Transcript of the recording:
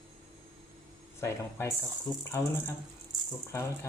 ใส่ลงไปก็คลุกเคล้านะครับคลุกเคล้าให้เข้า